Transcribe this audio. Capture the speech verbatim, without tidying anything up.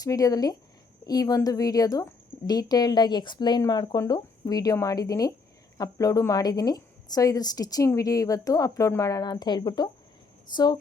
ವಿಡಿಯೋದಲ್ಲಿ ಈ ಒಂದು ವಿಡಿಯೋದು ಡೀಟೇಲ್ಡಾಗಿ ಎಕ್ಸ್ಪ್ಲೈನ್ ಮಾಡಿಕೊಂಡು ವಿಡಿಯೋ ಮಾಡಿದ್ದೀನಿ, ಅಪ್ಲೋಡು ಮಾಡಿದ್ದೀನಿ. ಸೊ ಇದ್ರ ಸ್ಟಿಚಿಂಗ್ ವಿಡಿಯೋ ಇವತ್ತು ಅಪ್ಲೋಡ್ ಮಾಡೋಣ ಅಂತ ಹೇಳ್ಬಿಟ್ಟು. ಸೊ.